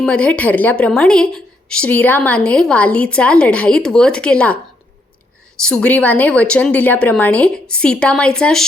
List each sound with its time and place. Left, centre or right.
0.0 s a woman's voice: centre
5.6 s a woman's voice: centre